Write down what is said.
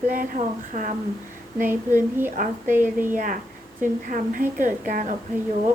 แร่ทองคำในพื้นที่ออสเตรเลีย จึงทำให้เกิดการอพยพ